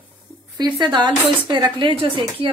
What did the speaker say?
फिर से दाल को इस पे रख लें जो सेकी।